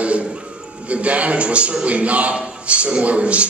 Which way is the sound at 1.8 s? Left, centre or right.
Right.